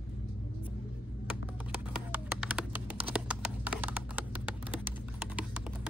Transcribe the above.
(no speech)